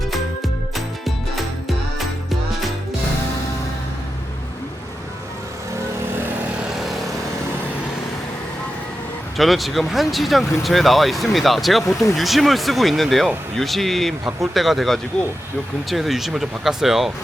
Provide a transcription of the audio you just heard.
저는 지금 한시장 근처에 나와 있습니다. 제가 보통 유심을 쓰고 있는데요. 유심 바꿀 때가 돼가지고 이 근처에서 유심을 좀 바꿨어요.